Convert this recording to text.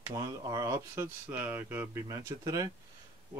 One of our upsets that are going to be mentioned today.